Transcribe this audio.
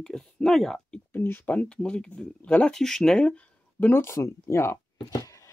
Ist. Naja, ich bin gespannt, muss ich relativ schnell benutzen. Ja.